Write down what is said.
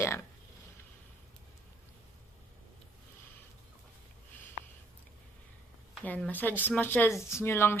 Yan, massage, massage nyo lang.